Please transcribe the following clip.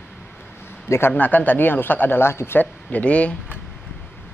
Dikarenakan tadi yang rusak adalah chipset, jadi